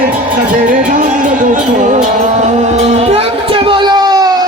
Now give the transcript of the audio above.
নাচে রে নন্দ গোপাল। প্রেম সে বলো।